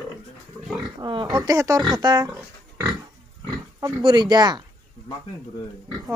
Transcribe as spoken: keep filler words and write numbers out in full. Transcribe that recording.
Oh, opte hetor khata. Ob bwrwi da. Makni bwrwi.